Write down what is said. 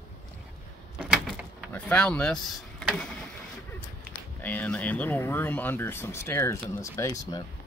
I found this in a little room under some stairs in this basement.